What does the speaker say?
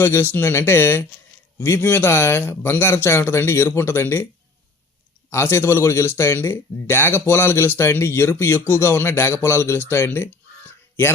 గెలుస్తుందండి. అంటే వీపు మీద బంగారం ఛాయ ఉంటుందండి, ఎరుపు ఉంటుందండి. ఆసేతువలు కూడా గెలుస్తాయండి. డేగ పొలాలు గెలుస్తాయండి. ఎరుపు ఎక్కువగా ఉన్న డేగ పొలాలు గెలుస్తాయండి.